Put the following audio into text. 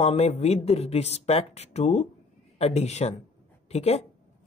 में with respect to addition, ठीक है।